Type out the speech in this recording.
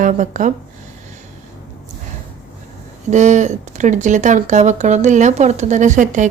വെക്കാം. ഇത് ഫ്രിഡ്ജിൽ തണുക്കാൻ വെക്കണമെന്നില്ല, പുറത്ത് തന്നെ സെറ്റായി.